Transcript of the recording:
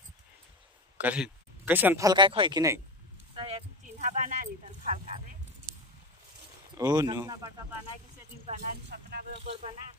करिन कैसन फल काय खोई कि नहीं? तो एक चिन्हा बना नहीं तर फल का रे। Oh no. सतना बड़का बना के से दिन बना सतना बड़का बना।